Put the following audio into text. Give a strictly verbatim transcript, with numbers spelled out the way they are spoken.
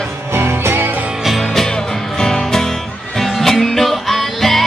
You know I